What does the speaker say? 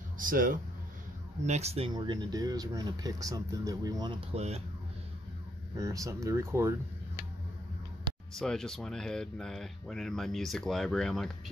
So next thing we're going to do is we're going to pick something that we want to play or something to record. So I just went ahead and I went into my music library on my computer.